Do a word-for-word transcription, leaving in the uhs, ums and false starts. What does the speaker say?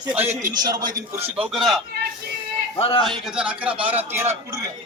अरे तीनशे रुपये तीन खुर्शी भाऊ करा. एक हजार अकरा बारा तेरा कुठे?